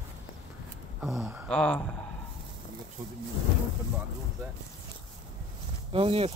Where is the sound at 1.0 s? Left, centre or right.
Centre.